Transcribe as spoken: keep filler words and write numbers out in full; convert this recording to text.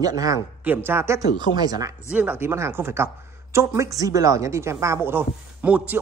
Nhận hàng, kiểm tra, test thử, không hay trả lại. Riêng Đặng Tín bán hàng không phải cọc. Chốt mic gi bê lờ nhắn tin cho em ba bộ thôi, một triệu.